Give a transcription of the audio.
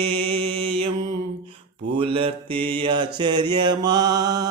പുലർത്തിയ ആശ്ചര്യമാ.